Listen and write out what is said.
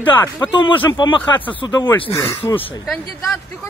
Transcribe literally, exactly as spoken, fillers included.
Кандидат, потом можем помахаться с удовольствием, слушай. Кандидат, ти хочеш.